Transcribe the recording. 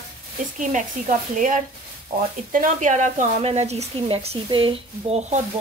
इसकी मैक्सी का फ्लेयर और इतना प्यारा काम है ना जी इसकी मैक्सी पे, बहुत।